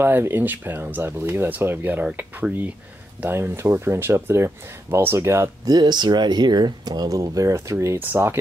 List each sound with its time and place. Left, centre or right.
0.0 s speech: right
3.2 s speech: right
5.7 s speech: right
8.0 s speech: right